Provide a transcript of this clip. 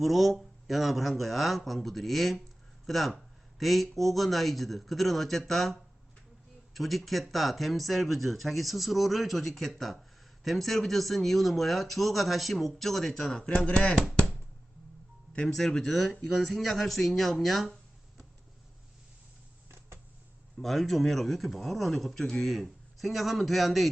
으로 연합을 한 거야, 광부들이. 그 다음 they organized. 그들은 어쨌다? 조직했다. themselves. 자기 스스로를 조직했다. themselves 쓴 이유는 뭐야? 주어가 다시 목적어 됐잖아. 그래 안 그래? themselves. 이건 생략할 수 있냐 없냐? 말 좀 해라. 왜 이렇게 말을 안 해 갑자기? 생략하면 돼, 안 돼?